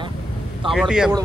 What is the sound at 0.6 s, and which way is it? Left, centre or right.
Speech, centre.